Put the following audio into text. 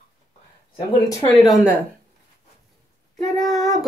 So I'm going to turn it on the, ta-da!